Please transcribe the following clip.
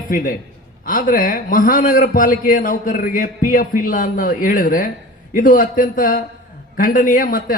ಇದೆ. ಆದರೆ ಮಹಾನಗರ ಪಾಲಿಕೆಯ ನೌಕರರಿಗೆ PF ಇಲ್ಲ ಅಂತ ಹೇಳಿದ್ರೆ ಇದು ಅತ್ಯಂತ ಖಂಡನೀಯ ಮತ್ತೆ.